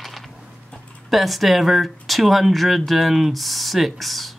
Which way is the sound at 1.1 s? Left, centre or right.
Centre.